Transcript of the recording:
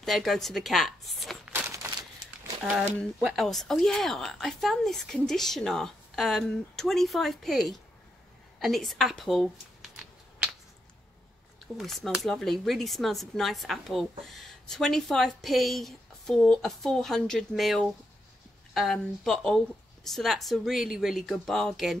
There go to the cats. What else? Oh yeah, I found this conditioner, 25p, and it's apple. Oh, it smells lovely. Really smells of nice apple. 25p for a 400 ml bottle. So that's a really, really good bargain.